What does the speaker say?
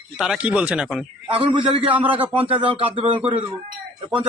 তারা কি বলছেন এখন? এখন বলছে কি আমরা পঞ্চায়েত যখন কাজ করে দেবো। পঞ্চায়েত।